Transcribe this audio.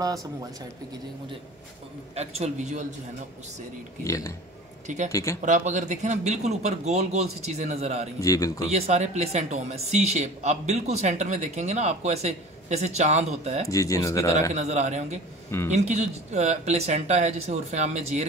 सा mobile side पे कीजिए, मुझे एक्चुअल विजुअल जो है ना उससे रीड कीजिए। ठीक है, ठीक है। और आप अगर देखें ना बिल्कुल ऊपर गोल गोल सी चीजें नजर आ रही हैं। जी बिल्कुल। तो ये सारे प्लेसेंटोम है, सी शेप। आप बिल्कुल सेंटर में देखेंगे ना आपको ऐसे जैसे चांद होता है जी, उसकी तरह के नजर आ रहे होंगे। इनकी जो प्लेसेंटा है जिसे उर्फ़ आम में जेर।